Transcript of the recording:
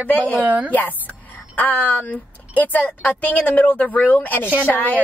Balloons. Yes. It's a thing in the middle of the room and it shines.